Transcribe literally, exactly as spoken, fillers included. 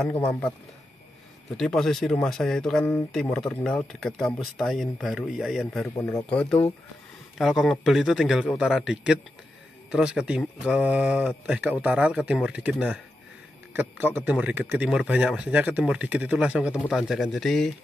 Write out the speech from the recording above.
Koma empat. Jadi posisi rumah saya itu kan timur terminal, dekat kampus S T A I N baru, I A I N baru Ponorogo itu. Kalau ke Ngebel itu tinggal ke utara dikit, terus ke tim, ke eh ke utara, ke timur dikit. Nah, ke, kok ke timur dikit, ke timur banyak, maksudnya ke timur dikit itu langsung ketemu tanjakan. Jadi.